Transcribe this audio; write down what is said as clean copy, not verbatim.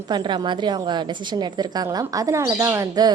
பண்ற மாதிரி அவங்க டெசிஷன் எடுத்திருக்காங்களாம். அதனால தான் வந்து.